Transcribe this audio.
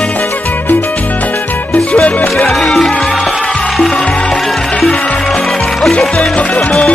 Qué suerte, qué alivio. Hoy yo tengo otro amor.